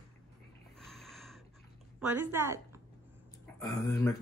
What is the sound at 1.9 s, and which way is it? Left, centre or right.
Speech, centre.